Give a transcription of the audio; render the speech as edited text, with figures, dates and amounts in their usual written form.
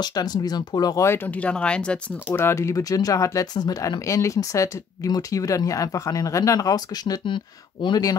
Ausstanzen wie so ein Polaroid und die dann reinsetzen. Oder die liebe Ginger hat letztens mit einem ähnlichen Set die Motive dann hier einfach an den Rändern rausgeschnitten, ohne den